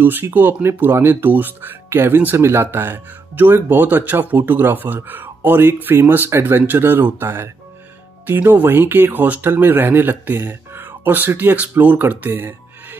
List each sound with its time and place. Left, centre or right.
0.0 s speech: right